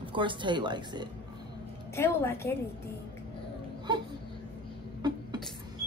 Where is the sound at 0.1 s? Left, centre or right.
Centre.